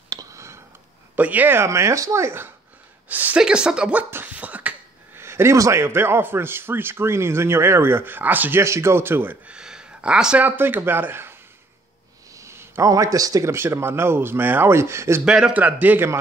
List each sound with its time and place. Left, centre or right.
0.1 s a sound: right
1.1 s a man's voice: right
1.7 s a woman's voice: right
3.3 s speech: centre
4.1 s a sound: right
5.2 s a man's voice: right
9.5 s a sound: centre
10.4 s a man's voice: right
12.4 s a sound: right
12.8 s a man's voice: right
13.5 s speech: right
15.2 s speech: centre
15.6 s a man's voice: right